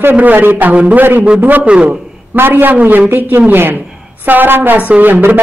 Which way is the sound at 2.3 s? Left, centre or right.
Right.